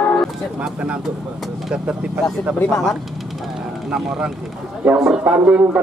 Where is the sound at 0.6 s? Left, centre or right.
Right.